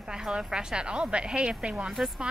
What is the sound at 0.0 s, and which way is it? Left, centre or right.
A woman's voice, centre.